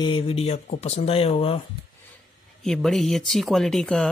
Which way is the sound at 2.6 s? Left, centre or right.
Centre.